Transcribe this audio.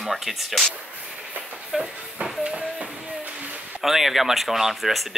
More kids stuff. I don't think I've got much going on for the rest of the